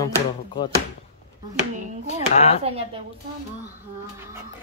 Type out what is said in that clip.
Son puros jocotes. Ninguno, ah. Señas de gusano. Ajá.